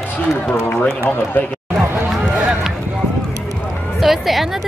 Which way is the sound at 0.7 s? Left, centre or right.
Left.